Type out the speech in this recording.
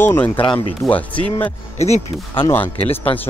Sono entrambi dual SIM ed in più hanno anche l'espansione.